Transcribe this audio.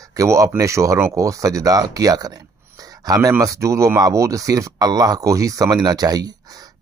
कि वो अपने शोहरों को सजदा किया करें। हमें मसजूद व माबूद सिर्फ अल्लाह को ही समझना चाहिए।